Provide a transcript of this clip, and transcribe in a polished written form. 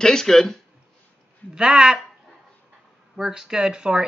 Tastes good. That works good for